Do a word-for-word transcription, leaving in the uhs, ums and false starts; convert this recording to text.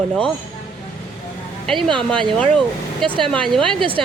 နော်အဲ့ဒီမှာမှညီမတို့ customer ညီမရဲ့ customer။